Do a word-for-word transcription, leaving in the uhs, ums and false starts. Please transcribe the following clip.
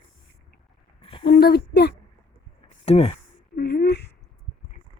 Bunda bitti. Değil mi? Hı hı.